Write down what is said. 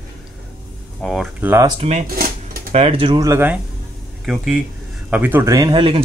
और लास्ट में पैड ज़रूर लगाएं, क्योंकि अभी तो ड्रेन है लेकिन।